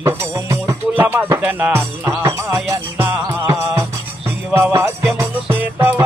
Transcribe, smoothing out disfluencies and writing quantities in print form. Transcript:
మూర్ఖుల మధ్యన అన్నా మాయన్న, శివవాక్యములు చేత.